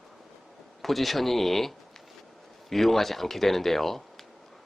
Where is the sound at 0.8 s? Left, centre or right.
Centre.